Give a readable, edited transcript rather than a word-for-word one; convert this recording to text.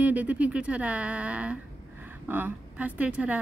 레드핑클 철화, 파스텔 철화.